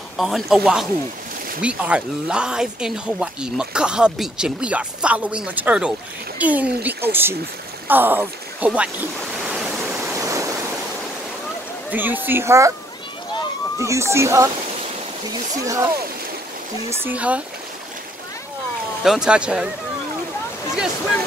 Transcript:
On Oahu. We are live in Hawaii, Makaha Beach, and we are following a turtle in the oceans of Hawaii. Do you see her? Do you see her? Do you see her? Do you see her? Don't touch her. He's gonna swim.